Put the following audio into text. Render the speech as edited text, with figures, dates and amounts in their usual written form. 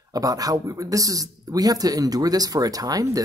about how we have to endure this for a time,